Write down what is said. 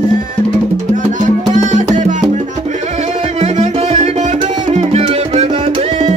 Mwen konn mayi mande pou m kenbe.